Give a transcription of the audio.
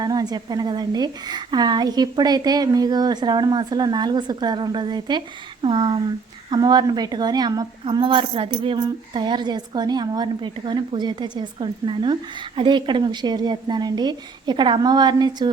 అని చెప్పాను కదండి. ఇక ఇప్పుడైతే మీకు శ్రావణ మాసంలో నాలుగో శుక్రవారం రోజు అయితే అమ్మవారిని పెట్టుకొని అమ్మవారి ప్రతిబింబం తయారు చేసుకొని అమ్మవారిని పెట్టుకొని పూజ అయితే చేసుకుంటున్నాను. అదే ఇక్కడ మీకు షేర్ చేస్తున్నానండి. ఇక్కడ అమ్మవారిని.